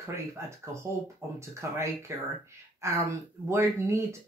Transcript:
Kreeft had gehoopt om te krijgen, wordt niet.